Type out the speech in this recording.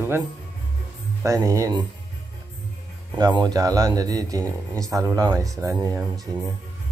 Kan kita iniin nggak mau jalan, jadi diinstal ulang lah istilahnya ya mesinnya.